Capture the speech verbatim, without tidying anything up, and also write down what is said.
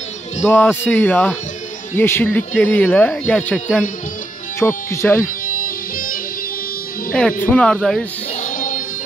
Doğasıyla, yeşillikleriyle gerçekten çok güzel. Evet, Hunar'dayız.